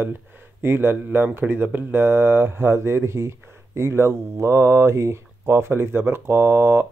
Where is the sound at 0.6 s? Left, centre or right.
Right.